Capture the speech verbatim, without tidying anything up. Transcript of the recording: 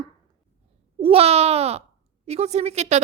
우와, 이거 재밌겠다.